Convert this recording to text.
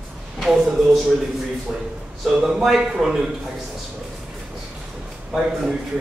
Both of those really briefly. So the micronutrients, I guess I'll start with nutrients. Micronutrients.